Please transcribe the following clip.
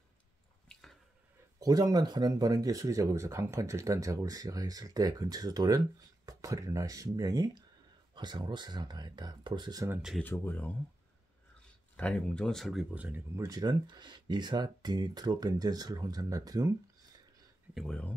고장난 환원 반응기 수리 작업에서 강판 절단 작업을 시작했을 때 근처에서 돌연 폭발이 일어나 10명이 화상으로 사상당했다. 프로세스는 제조고요. 단위 공정은 설비 보전이고 물질은 이사 디니트로벤젠 설혼산나트륨이고요.